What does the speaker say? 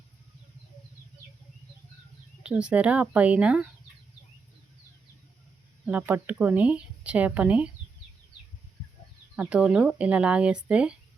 చూసారా, ఆ పైన అలా పట్టుకొని చేపని ఆ తోలు ఇలా లాగేస్తే.